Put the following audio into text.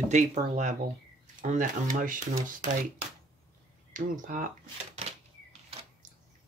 Deeper level on that emotional state. Pop.